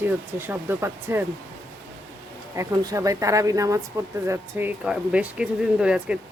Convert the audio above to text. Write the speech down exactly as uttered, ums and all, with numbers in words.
হচ্ছে, শব্দ পাচ্ছেন? এখন সবাই তারাবি নামাজ পড়তে যাচ্ছে। বেশ কিছুদিন ধরে আজকে।